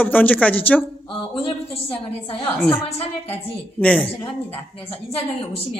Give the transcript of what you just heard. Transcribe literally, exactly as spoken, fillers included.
언제까지죠? 어, 오늘부터 시작을 해서요. 네. 삼월 삼일까지 네. 전시를 합니다. 그래서 인사동에 오시면.